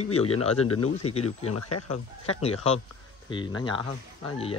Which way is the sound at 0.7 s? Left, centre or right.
Left.